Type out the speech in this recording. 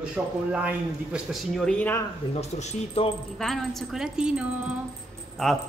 Lo shop online di questa signorina del nostro sito. Ivano un cioccolatino. A